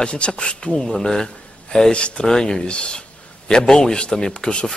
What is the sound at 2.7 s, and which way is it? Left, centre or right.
Speech, left.